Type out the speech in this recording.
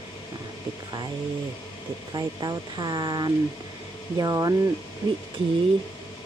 ติดไฟ ติดไฟเตาถ่าน ย้อนวิถี